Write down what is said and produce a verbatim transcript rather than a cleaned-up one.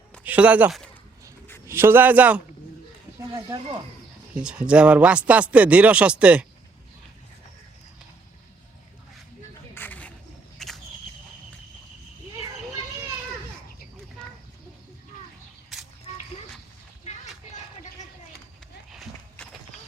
সোজা যাও, সোজা যাও, যাবার আস্তে আস্তে ধীর সস্তে।